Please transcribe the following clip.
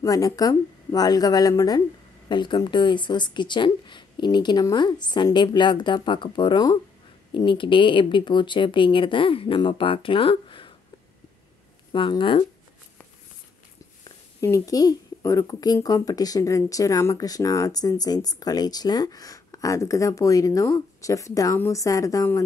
வணக்கம், வாழ்க வளமுடன். Welcome to Yaso's kitchen. இன்றைக்கி நம்ம சண்டே பிளாக் தான் பார்க்க போகிறோம். இன்றைக்கி டே எப்படி போச்சு அப்படிங்கிறத நம்ம பார்க்கலாம் வாங்க. இன்றைக்கி ஒரு குக்கிங் காம்படிஷன் இருந்துச்சு ராமகிருஷ்ணா arts and science காலேஜில். அதுக்கு தான் போயிருந்தோம். செஃப் தாமு சார் தான்.